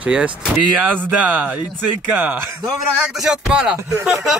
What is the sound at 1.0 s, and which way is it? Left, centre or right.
Speech, right.